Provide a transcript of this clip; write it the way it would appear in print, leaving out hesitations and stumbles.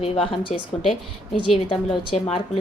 వివాహం చేసుకుంటే మీ జీవితంలో వచ్చే మార్పులు.